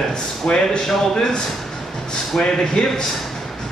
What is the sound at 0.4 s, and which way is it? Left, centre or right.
Speech, left.